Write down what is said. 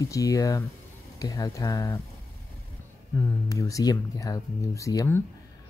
គឺជាគេហៅថា museum គេហៅ museum។